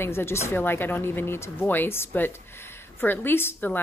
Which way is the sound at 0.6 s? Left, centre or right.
Left.